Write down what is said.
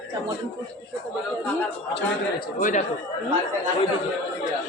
আচ্ছা, মদনপুর স্টেশনটা দেখে আমি। ওই দেখো, ওই দিকে।